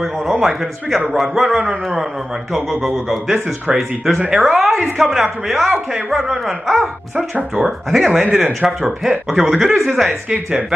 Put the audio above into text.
Going on. Oh my goodness, we got to run, run, run, run, run, run, run, run. Go, go, go, go, go. This is crazy. There's an arrow. Oh, he's coming after me. Oh, okay, run, run, run. Oh, was that a trapdoor? I think I landed in a trapdoor pit. Okay, well, the good news is I escaped him.